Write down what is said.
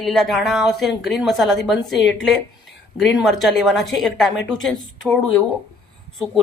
લીલા ધાણા આવશે, ગ્રીન મસાલાથી બનશે એટલે ગ્રીન મરચાં લેવાના છે. એક ટામેટું છે, થોડું એવું સૂકું.